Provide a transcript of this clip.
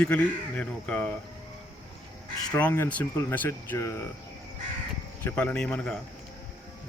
basically నేను ఒక strong and simple message చెప్పాలని ఏమనగా,